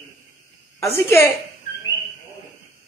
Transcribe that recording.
Así que.